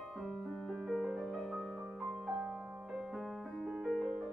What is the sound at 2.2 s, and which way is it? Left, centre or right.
Music, centre.